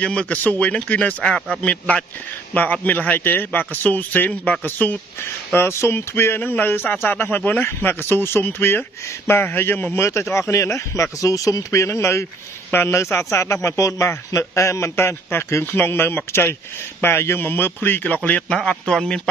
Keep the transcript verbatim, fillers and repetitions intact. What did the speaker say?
យើងមើលកស៊ូឯហ្នឹងគឺនៅស្អាតអត់មានដាច់បាទអត់មានលហែកទេបាទកស៊ូសេនបាទកស៊ូស៊ុំទ្វារហ្នឹងនៅស្អាតស្អាតណាស់បងប្អូនណាបាទកស៊ូស៊ុំទ្វារបាទហើយយើងមកមើលទៅទាំងអស់គ្នាណាបាទកស៊ូស៊ុំទ្វារហ្នឹងនៅបាទនៅស្អាតស្អាតណាស់បងប្អូនបាទនៅអែមមែនតើបាទគ្រឿងក្នុងនៅមកខ្ចីបាទយើងមកមើលភ្លីក្លុកលៀតណាអត់ទាន់មាន។